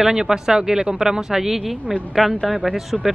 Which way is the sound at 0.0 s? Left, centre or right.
Centre.